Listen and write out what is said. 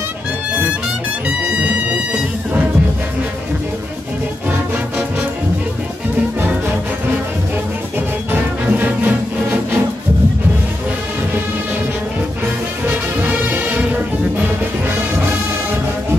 (no speech)